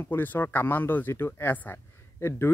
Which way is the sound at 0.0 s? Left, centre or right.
Left.